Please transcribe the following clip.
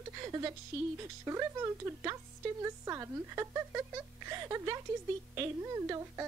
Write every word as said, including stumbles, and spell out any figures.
That she shriveled to dust in the sun. That is the end of her.